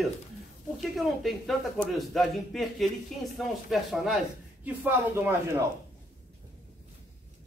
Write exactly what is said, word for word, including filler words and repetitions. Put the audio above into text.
Por que que eu não tenho tanta curiosidade em perquerir quem são os personagens que falam do marginal?